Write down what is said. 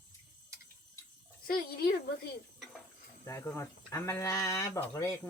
ซื้ออีหลีบ่ถือ แต่ก็อำมาลาบอกเลข